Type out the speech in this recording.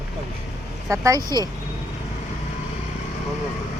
2700.